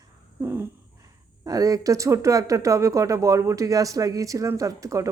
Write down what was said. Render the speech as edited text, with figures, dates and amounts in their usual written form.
আর একটা ছোট একটা টবে কটা বরবটি গাছ লাগিয়েছিলাম, তার কটা।